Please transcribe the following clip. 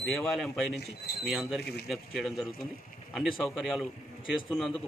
దేవాలయం పైనుంచి మీ అందరికీ విజ్ఞప్తి చేయడం జరుగుతుంది. అన్ని సౌకర్యాలు చేస్తున్నందుకు.